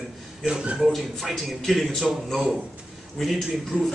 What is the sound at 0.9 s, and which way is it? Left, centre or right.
A man's voice, centre.